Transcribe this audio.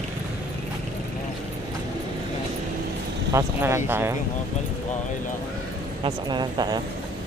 Pasok na lang tayo. Pasok na lang tayo.